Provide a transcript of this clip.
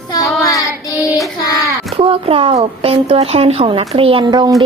สวัสดีค่ะ พวกเราเป็นตัวแทนของนักเรียนโรงเรียน